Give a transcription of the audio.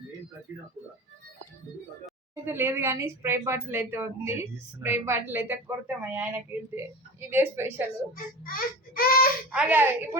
అయితే లేదు కానీ స్ప్రే బాటిల్ అయితే ఉంది. స్ప్రే బాటిల్ అయితే కొడతాం ఆయనకైతే. ఇదే స్పెషల్. ఆగా ఇప్పుడు.